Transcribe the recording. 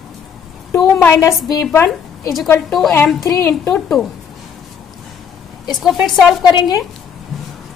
2 minus b1 is equal to m3 into 2। इसको फिर solve करेंगे।